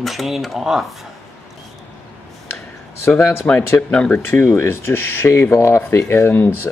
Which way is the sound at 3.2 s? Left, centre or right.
Left.